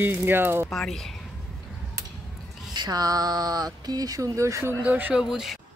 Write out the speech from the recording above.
পারি কি সুন্দর সুন্দর সবুজ।